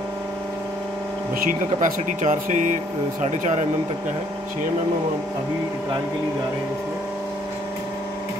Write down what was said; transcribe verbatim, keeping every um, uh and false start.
Machine का capacity चार से साढ़े चार एम एम तक का है। छः एम एम हम अभी ट्रायल के लिए जा रहे हैं इसमें।